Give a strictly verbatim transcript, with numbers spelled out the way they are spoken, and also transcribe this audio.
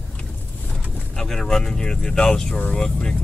I've got to run in here to the dollar store real quick.